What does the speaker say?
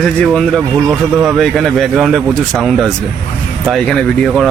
এসেছি বন্ধুরা, ভুলবশতভাবে এখানে ব্যাকগ্রাউন্ডে প্রচুর সাউন্ড আসবে, তাই এখানে ভিডিও করা।